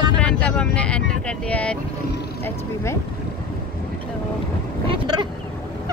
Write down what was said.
Friends अब हमने enter कर दिया है HB में। तो।